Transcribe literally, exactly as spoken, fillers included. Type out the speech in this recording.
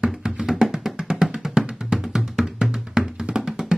(no speech)